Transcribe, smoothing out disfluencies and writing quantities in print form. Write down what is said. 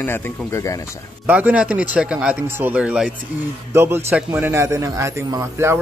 Natin kung gagana siya. Bago natin i-check ang ating solar lights, i-double check muna natin ang ating mga flower.